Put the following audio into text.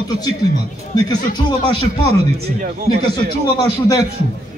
Motociklima, neka sačuva vaše porodice, neka sačuva vašu decu.